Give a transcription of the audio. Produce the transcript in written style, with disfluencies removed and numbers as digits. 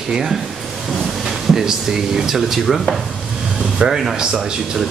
Here is the utility room. Very nice size utility.